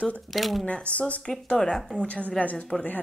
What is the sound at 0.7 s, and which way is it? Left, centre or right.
Speech, left.